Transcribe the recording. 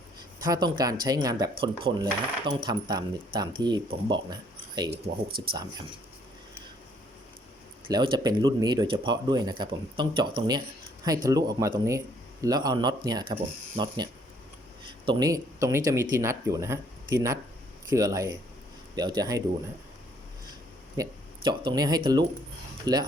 ถ้าต้องการใช้งานแบบทนๆเลยฮะต้องทำตามที่ผมบอกนะไอหัว 63 แอมป์ แล้วจะเป็นรุ่นนี้โดยเฉพาะด้วยนะครับผมต้องเจาะตรงนี้ให้ทะลุออกมาตรงนี้ แล้วเอาน็อตเนี่ยครับผมน็อตเนี่ย ตรงนี้จะมีทีนัทอยู่นะฮะทีนัทคืออะไร เดี๋ยวจะให้ดูนะ เนี่ยเจาะตรงนี้ให้ทะลุ แล้ว